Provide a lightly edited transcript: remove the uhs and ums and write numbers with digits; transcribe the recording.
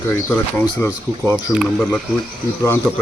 ఇతర కౌన్సిలర్స్కు, కోఆప్షన్ మెంబర్లకు, ఈ ప్రాంత.